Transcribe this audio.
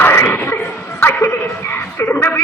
இல்லை, ஐயனே, பிறந்த.